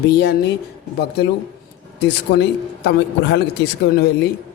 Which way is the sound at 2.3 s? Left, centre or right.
Left.